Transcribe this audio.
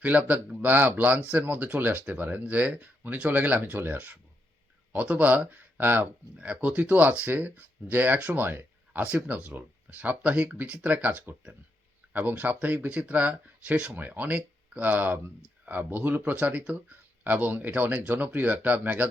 Fill up the বা ব্লাঙ্কসের মধ্যে চলে আসতে পারেন যে উনি চলে গেলে আমি চলে আসব। অথবা কথিত আছে যে একসময় আসিফ নজরুল সাপ্তাহিক বিচিত্রায় কাজ করতেন এবং সাপ্তাহিক বিচিত্রা সে সময় অনেক বহুল প্রচারিত এবং এটা অনেক জনপ্রিয় একটা।